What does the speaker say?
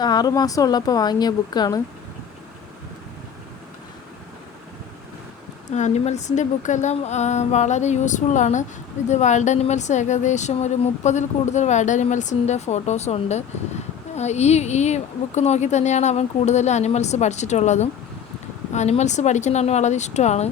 6 മാസം ഉള്ളപ്പോൾ വാങ്ങിയ ബുക്കാണ്. അനിമൽസിന്റെ ബുക്കെല്ലാം വളരെ യൂസ്ഫുള്ളാണ്. ഇത് വൈൽഡ് അനിമൽസ് ഏകദേശം ഒരു 30-ൽ കൂടുതൽ വൈൽഡ് അനിമൽസിന്റെ ഫോട്ടോസുണ്ട്. ഈ ബുക്ക് നോക്കി തന്നെയാണ് അവൻ കൂടുതൽ അനിമൽസ് പഠിച്ചിട്ടുള്ളതും. അനിമൽസ് പഠിക്കുന്നത് അവന് വളരെ ഇഷ്ടമാണ്.